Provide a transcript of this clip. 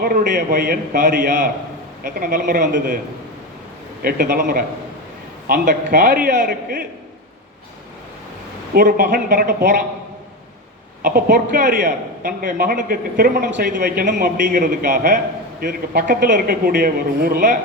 அவருடைய பையன் காரியார். எத்தனை தலைமுறை வந்தது? 8 தலைமுறை. அந்த காரியாருக்கு ஒரு மகன் பிறக்க போறான். அப்ப பொற்காரியார் தன்னுடைய மகனுக்கு திருமணம் செய்து வைக்கணும் அப்படிங்கிறதுக்காக இதற்கு பக்கத்தில் இருக்கக்கூடிய ஒரு ஊர்ல